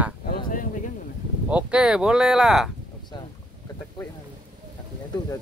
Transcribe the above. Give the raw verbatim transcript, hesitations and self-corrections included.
Kalau saya yang pegang gimana? Oke, boleh lah. Nggak usah. Keteklik nanti. Kakinya itu udah.